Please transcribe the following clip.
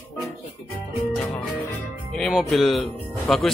Ini mobil bagus.